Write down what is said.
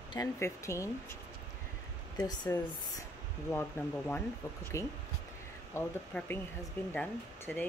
10:15. This is vlog number 1 for cooking. All the prepping has been done. Today.